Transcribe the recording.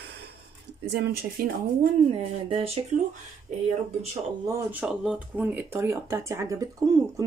زي ما أنتم شايفين أهون ده شكله. يا رب ان شاء الله ان شاء الله تكون الطريقة بتاعتي عجبتكم ويكون.